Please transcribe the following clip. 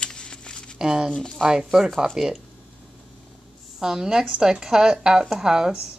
And I photocopy it. Next, I cut out the house.